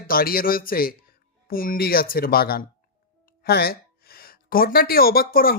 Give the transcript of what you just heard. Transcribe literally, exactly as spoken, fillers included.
দাঁড়িয়ে রয়েছে পুন্ডি গাছের বাগান। হ্যাঁ, ঘটনাটি অবাক করা।